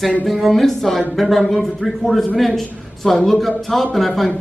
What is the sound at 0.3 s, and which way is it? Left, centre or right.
Speech, centre.